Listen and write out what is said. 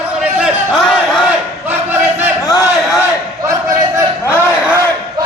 Corporation હાય હાય, corporation હાય હાય, corporation હાય હાય.